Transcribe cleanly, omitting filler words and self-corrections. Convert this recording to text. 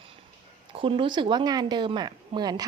คุณรู้สึกว่างานเดิมอะเหมือน